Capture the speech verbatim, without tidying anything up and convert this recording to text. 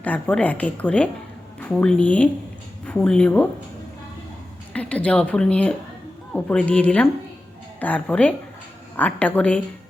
তারপর এক এক করে ফুল নিয়ে ফুল নেব। একটা জবা ফুল নিয়ে ওপরে দিয়ে দিলাম। তারপরে আটটা করে।